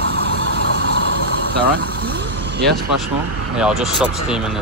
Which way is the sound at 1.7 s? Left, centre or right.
Right.